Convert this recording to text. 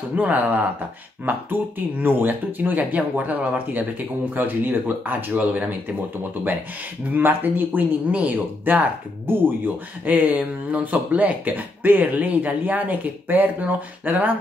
Non all'Atalanta, ma a tutti noi che abbiamo guardato la partita, perché comunque oggi il Liverpool ha giocato veramente molto molto bene. Martedì quindi nero, dark, buio, non so, black per le italiane che perdono. L'Atalanta.